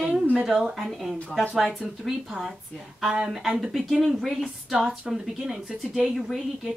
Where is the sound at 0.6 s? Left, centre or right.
Centre.